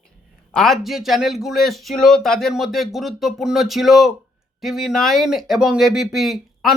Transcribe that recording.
আজ যে চ্যানেলগুলো এসছিল তাদের মধ্যে গুরুত্বপূর্ণ ছিল TV9 এবং এবিপি।